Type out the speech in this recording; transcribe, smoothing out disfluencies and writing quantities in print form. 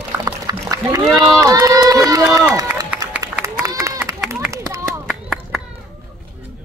지훈이 형! 지훈이 형! 대박이다.